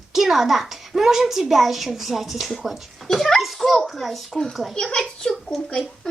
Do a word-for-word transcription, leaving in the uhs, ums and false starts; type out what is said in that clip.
Кино, да. Мы можем тебя еще взять, если хочешь. Я И с куклой, с куклой. Я хочу куклой.